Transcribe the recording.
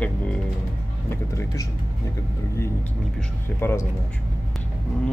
Как бы некоторые пишут, некоторые другие не пишут. Все по-разному, в общем.